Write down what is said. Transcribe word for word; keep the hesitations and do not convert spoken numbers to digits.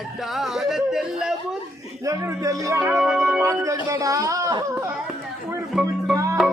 எங்க தெரியல, பாட்டு கேக்குதாடா? உயிர் போச்சுடா.